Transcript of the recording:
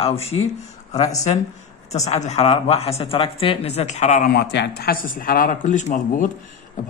أو شيء راسا تصعد الحرارة. هسه تركته نزلت الحرارة مالته، يعني تحسس الحرارة كلش مضبوط.